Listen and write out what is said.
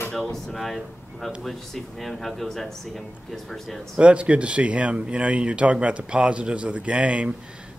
Doubles tonight. What did you see from him, and how good was that to see him get his first hits? Well, that's good to see him. You know, you're talking about the positives of the game.